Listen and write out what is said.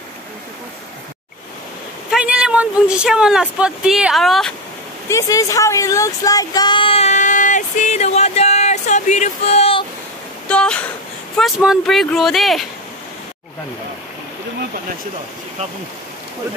Finally, moikhan punchise moikhan la spot te, aro this is how it looks like, guys. See the water, so beautiful. To first moikhan pray kuribo de.